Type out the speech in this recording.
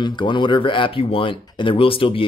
Go on whatever app you want, and there will still be